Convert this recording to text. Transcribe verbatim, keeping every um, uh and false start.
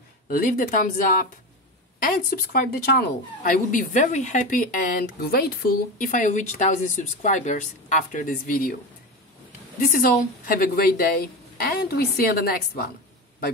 Leave the thumbs up and subscribe the channel. I would be very happy and grateful if I reach thousand subscribers after this video. This is all. Have a great day and we see you in the next one.